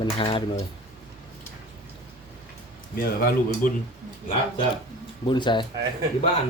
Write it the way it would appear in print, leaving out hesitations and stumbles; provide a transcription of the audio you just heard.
ปัญหาพี่น้อง เมียกับพาลูกไปบุญรับจ้ะ บุญใส่ ที่บ้าน.